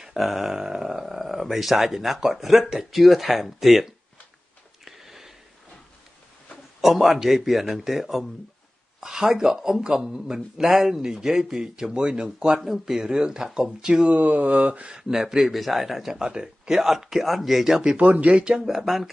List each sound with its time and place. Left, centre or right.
0.0 s speech: centre
4.8 s sniff: centre
6.8 s speech: centre
14.1 s speech: right; by 17.9 s centre
17.9 s speech: right
18.6 s speech: centre